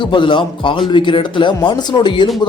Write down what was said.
பதிலா கால் வைக்கிற இடத்துல மனுஷனோட எலும்பு.